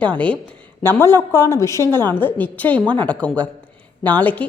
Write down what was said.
நம்மளுக்கான விஷயங்களானது நிச்சயமாக நடக்குங்க. நாளைக்கு.